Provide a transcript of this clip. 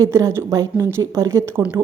పెద్దిరాజు బయట నుంచి పరిగెత్తుకుంటూ.